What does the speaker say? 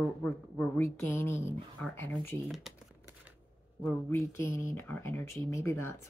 We're regaining our energy. We're regaining our energy. Maybe that's